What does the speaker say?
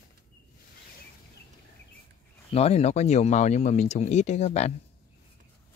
Nó thì nó có nhiều màu nhưng mà mình trồng ít đấy các bạn.